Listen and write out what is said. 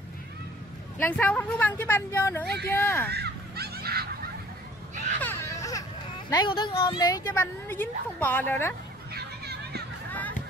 Lần sau không có băng cái banh vô nữa nghe chưa? Lấy con Tuấn ôm đi, cái banh nó dính con bò rồi đó.